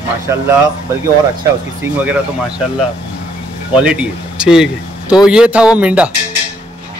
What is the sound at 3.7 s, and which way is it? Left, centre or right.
Speech, centre.